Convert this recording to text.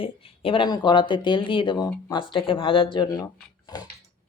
এবার আমি কড়াতে তেল দিয়ে দেবো মাছটাকে ভাজার জন্য।